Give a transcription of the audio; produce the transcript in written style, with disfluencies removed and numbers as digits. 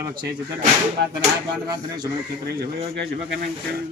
పక్షే Chaturthi వాసరः పాండవాసరే శుభనక్షత్రే శుభయోగే శుభకరణం.